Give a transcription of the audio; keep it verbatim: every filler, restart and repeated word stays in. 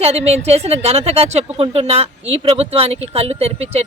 అది మేము చేసిన ఘనతగా చెప్పుకుంటున్న ఈ ప్రభుత్వానికి కళ్ళు తెరిపించే.